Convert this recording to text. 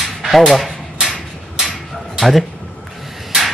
हो का? आजे.